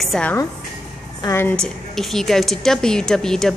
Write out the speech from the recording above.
And if you go to www.